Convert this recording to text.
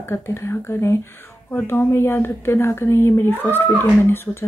करते रहा करें और दुआ में याद रखते रहा करें। ये मेरी फ़र्स्ट वीडियो, मैंने सोचा।